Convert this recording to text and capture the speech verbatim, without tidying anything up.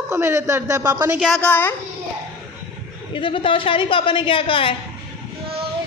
आपको मेरे दर्द है। पापा ने क्या कहा है? इधर बताओ शारिक, पापा ने क्या कहा है?